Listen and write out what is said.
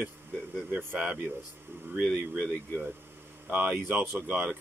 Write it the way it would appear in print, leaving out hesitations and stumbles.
They're fabulous. Really, really good. He's also got a